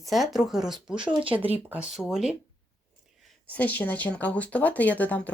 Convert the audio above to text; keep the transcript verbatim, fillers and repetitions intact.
Це трохи розпушувача, дрібка солі. Все ще начинка густувата, я додам трохи.